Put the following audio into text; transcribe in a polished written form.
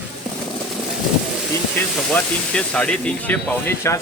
300, 325, 350, 375.